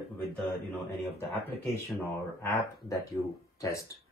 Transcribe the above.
With the, you know, any of the application or app that you test.